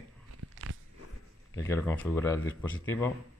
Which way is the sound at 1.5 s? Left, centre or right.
Centre.